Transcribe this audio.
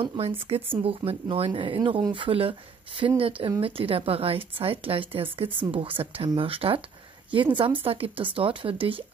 Und mein Skizzenbuch mit neuen Erinnerungen fülle, findet im Mitgliederbereich zeitgleich der Skizzenbuch September statt. Jeden Samstag gibt es dort für dich